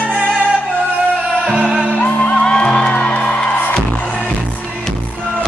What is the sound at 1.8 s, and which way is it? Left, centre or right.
Music, left.